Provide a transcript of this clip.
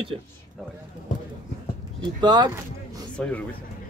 Итак. Свою же вытяну.